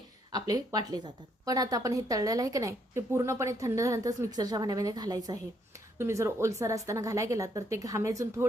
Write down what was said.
आपले वाटले जातात. पण आता आपण हे तळलेलं आहे की नाही, ते पूर्णपणे थंड झाल्यानंतरच मिक्सरच्या भांड्यामध्ये घालायचं आहे. तुम्ही जर ओलसर असताना घालायला गेला तर ते घामेजून थोडे.